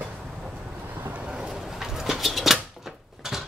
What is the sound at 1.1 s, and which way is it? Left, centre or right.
Pigeon, centre.